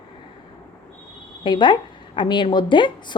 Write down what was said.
এইবার আমি এর মধ্যে